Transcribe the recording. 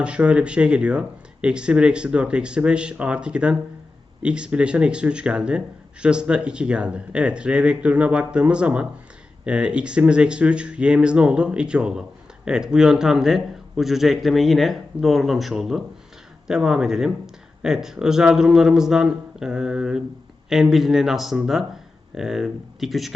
Şöyle bir şey geliyor. Eksi 1, eksi 4, eksi 5, artı 2'den x bileşen eksi 3 geldi. Şurası da 2 geldi. Evet, R vektörüne baktığımız zaman x'imiz eksi 3, y'miz ne oldu? 2 oldu. Evet, bu yöntem de ucuca ekleme yine doğrulamış oldu. Devam edelim. Evet, özel durumlarımızdan en bilinen aslında dik üçgen.